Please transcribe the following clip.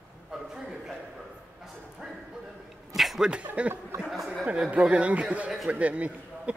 Or the premium package, brother. I said, the premium? What that mean? What I said, that broken English. What that mean?